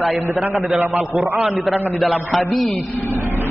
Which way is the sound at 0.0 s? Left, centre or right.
Centre.